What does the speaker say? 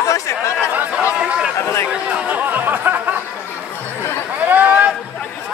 危ない。